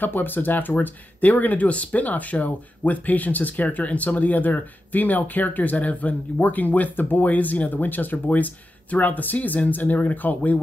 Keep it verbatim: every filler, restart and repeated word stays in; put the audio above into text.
Couple episodes afterwards, they were gonna do a spin-off show with Patience's character and some of the other female characters that have been working with the boys, you know, the Winchester boys, throughout the seasons, and they were gonna call it Way